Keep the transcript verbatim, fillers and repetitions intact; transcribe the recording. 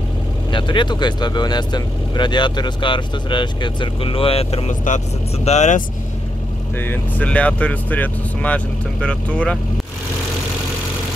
Neturėtų kaist labiau, nes ten radiatorius karštas, reiškia cirkuliuoja, termostatas atsidaręs. Tai ventiliatorius turėtų sumažint temperatūrą.